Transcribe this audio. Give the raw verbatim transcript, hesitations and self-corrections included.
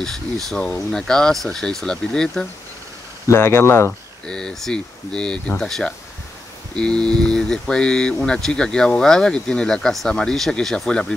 Hizo una casa, ya hizo la pileta. ¿La de acá al lado? Eh, sí, de que ah. está allá. Y después hay una chica que es abogada, que tiene la casa amarilla, que ella fue la primera.